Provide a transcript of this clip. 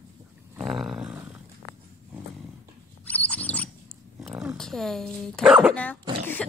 Okay, can I have it now?